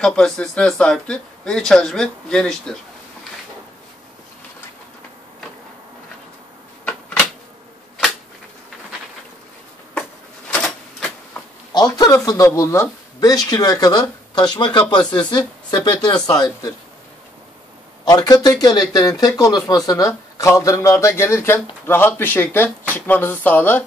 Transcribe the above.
Kapasitesine sahiptir ve iç hacmi geniştir. Alt tarafında bulunan 5 kiloya kadar taşıma kapasitesi sepetine sahiptir. Arka tekerleklerin tek oluşmasını kaldırımlarda gelirken rahat bir şekilde çıkmanızı sağlar.